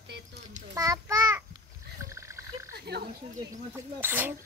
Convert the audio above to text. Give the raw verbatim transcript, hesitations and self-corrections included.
Papa. Masuk, masuk.